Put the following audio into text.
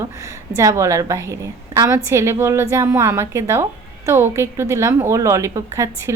যা বলার বাহিরে। আমার ছেলে বলল যে আম্মু আমাকে দাও, তো ওকে একটু দিলাম, ও ললিপপ খাচ্ছিল।